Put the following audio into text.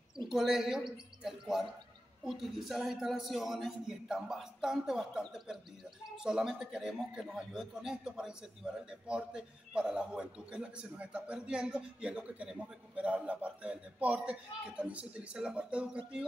Un colegio el cual utiliza las instalaciones y están bastante, bastante perdidas. Solamente queremos que nos ayude con esto para incentivar el deporte, para la juventud, que es la que se nos está perdiendo y es lo que queremos recuperar, la parte del deporte, que también se utiliza en la parte educativa.